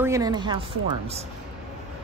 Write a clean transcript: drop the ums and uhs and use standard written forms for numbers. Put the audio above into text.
Million and a half forms.